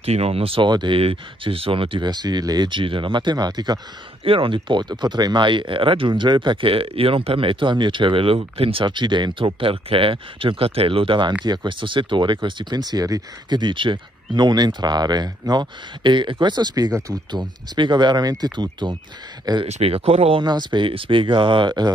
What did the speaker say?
Non so, ci sono diverse leggi della matematica, io non li potrei mai raggiungere perché io non permetto al mio cervello pensarci dentro, perché c'è un cartello davanti a questo settore, questi pensieri, che dice non entrare, no? E questo spiega tutto, spiega veramente tutto. Spiega Corona, spiega